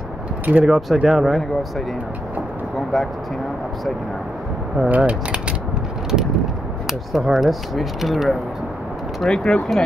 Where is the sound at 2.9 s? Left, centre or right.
Centre.